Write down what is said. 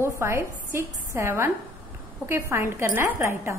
5 6 7। Okay, find करना है right.